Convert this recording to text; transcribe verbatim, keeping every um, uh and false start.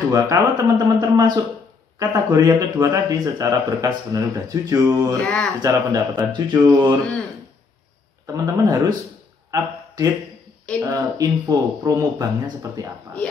Kedua, kalau teman-teman termasuk kategori yang kedua tadi, secara berkas sebenarnya udah jujur, Ya. secara pendapatan jujur, Hmm. teman-teman harus update Info. eh, info promo banknya seperti apa. Iya.